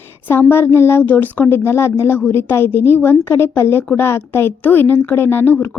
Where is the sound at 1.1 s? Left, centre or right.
Left.